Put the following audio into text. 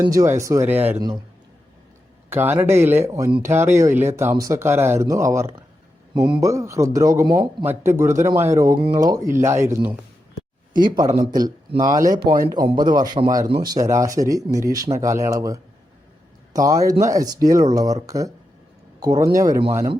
5 വയസ്സുവരെയായിരുന്നു. കാനഡയിലെ ഒന്റാറിയോയിലെ താമസക്കാരായിരുന്നു അവർ. മുമ്പ് ഹൃദ്രോഗമോ മറ്റ് ഗുരുതരമായ രോഗങ്ങളോ ഇല്ലായിരുന്നു. ഈ പഠനത്തിൽ 4.9 വർഷമായിരുന്നു ശരാശരി നിരീക്ഷണ കാലയളവ്. താഴ്ന്ന HDL ഉള്ളവർക്ക് കുറഞ്ഞ വരുമാനം.